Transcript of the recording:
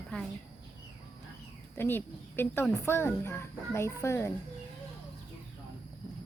ไผ่ ตัวนี้เป็นต้นเฟิร์นค่ะ ใบเฟิร์น